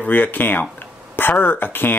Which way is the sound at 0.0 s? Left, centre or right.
Left.